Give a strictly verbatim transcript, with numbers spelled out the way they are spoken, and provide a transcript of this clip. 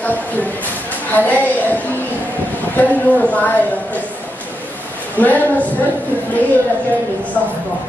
كتبته هلاقي أكيد كان له معايا قصة. ياما سهرت في ليلة كانت سهرة.